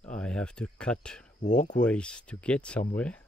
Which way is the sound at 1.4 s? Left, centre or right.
Left.